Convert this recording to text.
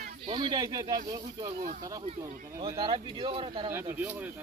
Committee আইছে, তারা কইতে পারবো, তারা কইতে পারবো, তারা ভিডিও করে, তারা ভিডিও করে।